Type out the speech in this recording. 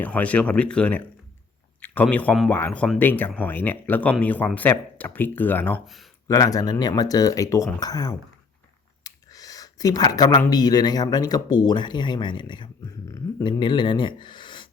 หอยเชลล์ผัดพริกเกลือเนี่ย เขามีความหวานความเด้งจากหอยเนี่ยแล้วก็มีความแซ่บจากพริกเกลือเนาะแล้วหลังจากนั้นเนี่ยมาเจอไอตัวของข้าว ที่ผัดกำลังดีเลยนะครับ แล้วนี่ก็ปูนะที่ให้มาเนี่ยนะครับเน้นๆเลยนะเนี่ย